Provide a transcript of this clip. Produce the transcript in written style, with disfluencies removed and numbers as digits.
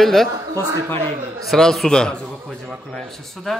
Да? После парения. Сразу сюда. Сразу выходим, окунаемся сюда.